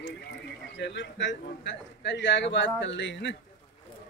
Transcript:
चलो कल जाके बात कर लेंगे ना।